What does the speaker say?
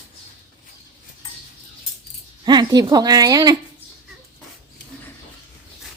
ห่านถีบของอายังนะ